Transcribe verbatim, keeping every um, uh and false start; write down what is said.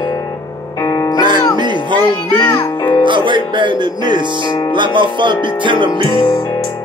Not me, homie. I way better than this. Like my father be telling me.